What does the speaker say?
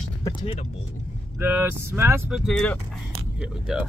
Potato bowl. The smashed potato. Here we go.